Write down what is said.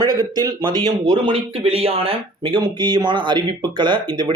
தமிழகத்தில் மதியம் 1 மணிக்கு வெளியான மிக முக்கியமான அறிவிப்புகளை இந்த